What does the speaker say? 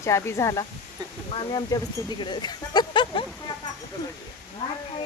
चहा बी झाला. मामी आमच्या बसते तिकडं.